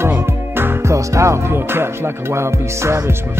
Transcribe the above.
Front. Cause I'll peel caps like a wild beast savage. My